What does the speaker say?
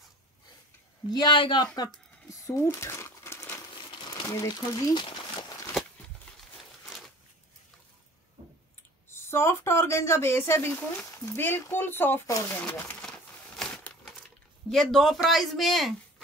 ये आएगा आपका सूट, ये देखो जी, soft organza base है, बिल्कुल बिल्कुल सॉफ्ट ऑर्गेंजा। ये दो प्राइस में है।